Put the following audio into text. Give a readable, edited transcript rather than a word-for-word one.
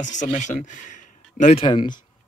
Submission. No tens.